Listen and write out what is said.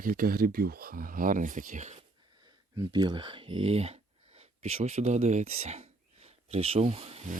Кілька грибів гарних таких, білих. І пішов сюди дивитися. Прийшов.